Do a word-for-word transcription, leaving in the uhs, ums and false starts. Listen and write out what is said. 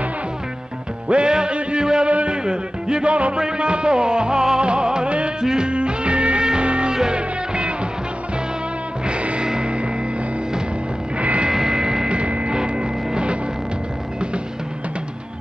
Well, if you ever leave me, you're gonna break my poor heart in two. Yeah.